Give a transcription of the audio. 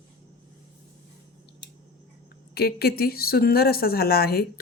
Cake किती सुंदर असा झाला आहे.